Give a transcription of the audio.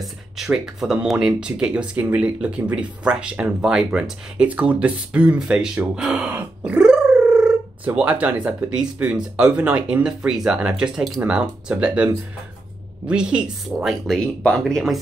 Trick for the morning to get your skin really looking really fresh and vibrant. It's called the spoon facial. So what I've done is I put these spoons overnight in the freezer and I've just taken them out. So I've let them reheat slightly, but I'm gonna get my